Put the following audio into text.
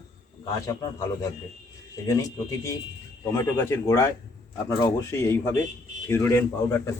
গাছ আপনার ভালো থাকবে। সেই জন্যই প্রতিটি টমেটো গাছের গোড়ায় আপনারা অবশ্যই এইভাবে ফিউরাডান পাউডারটা।